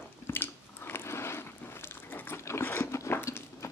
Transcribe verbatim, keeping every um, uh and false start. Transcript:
(no speech)